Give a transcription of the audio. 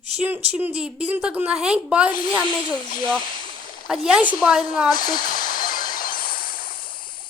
Şimdi bizim takımda Hank Byron'ı yenmeye çalışıyor. Hadi yen şu Byron'ı artık.